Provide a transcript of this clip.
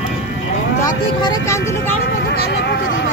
ଯଦି ଘରେ କାନ୍ଦିଲୁ ଗାଳି ବନ୍ଧୁ କାଲେ।